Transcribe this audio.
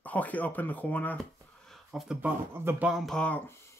Hook it up in the corner of the bottom part.